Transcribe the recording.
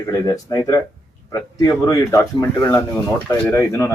ಗಳಿದೆ. ಸ್ನೇಹಿತರೆ, ಪ್ರತಿಯೊಬ್ಬರು ಈ ಡಾಕ್ಯುಮೆಂಟ್ಗಳನ್ನ ನೀವು ನೋಡ್ತಾ ಇದ್ದೀರಾ. ಇದನ್ನು.